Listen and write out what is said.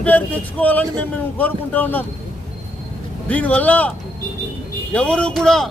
పేరు తెచ్చుకోవాలని మేము కోరుకుంటూ ఉన్నాం. దీనివల్ల ఎవరు కూడా.